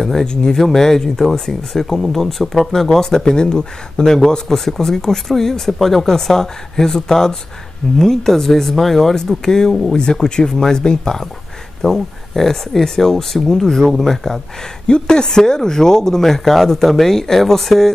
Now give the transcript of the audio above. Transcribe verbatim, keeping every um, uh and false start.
Né, de nível médio. Então, assim, você como dono do seu próprio negócio, dependendo do negócio que você conseguir construir, você pode alcançar resultados muitas vezes maiores do que o executivo mais bem pago. Então, esse é o segundo jogo do mercado. E o terceiro jogo do mercado também é você